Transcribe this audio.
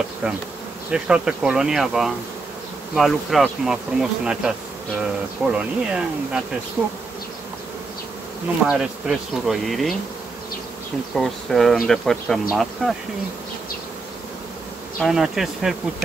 Matcă. Deci toată colonia va lucra acum frumos în această colonie, în acest stup. Nu mai are stresul roirii, fiindcă o să îndepărtăm matca și în acest fel putem.